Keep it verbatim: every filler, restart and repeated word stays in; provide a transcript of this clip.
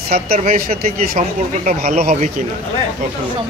সাত্তার ভাইয়ের সাথে কি সম্পর্কটা ভালো হবে কিনা কখনো?